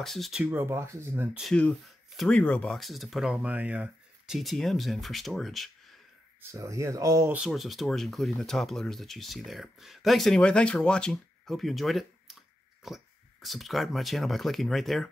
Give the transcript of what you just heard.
Boxes, 2 row boxes, and then 2 3-row boxes to put all my TTMs in for storage. So he has all sorts of storage, including the top loaders that you see there. Thanks anyway. Thanks for watching. Hope you enjoyed it. Subscribe to my channel by clicking right there.